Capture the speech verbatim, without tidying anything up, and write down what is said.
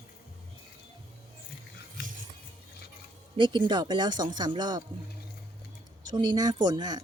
ได้กินดอกไปแล้วสองสามรอบ ช่วงนี้หน้าฝนอ่ะ